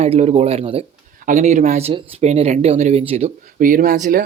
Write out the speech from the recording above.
ആയിട്ടുള്ള ഒരു ഗോളായിരുന്നു അത്. അങ്ങനെ ഈ ഒരു match Spain 2-1 win ചെയ്തു. അപ്പോൾ ഈ ഒരു മാച്ചിൽ